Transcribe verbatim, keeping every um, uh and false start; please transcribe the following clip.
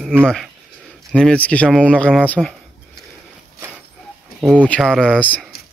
Nima? Немецкий shamol unaqa emas-ku. U karis.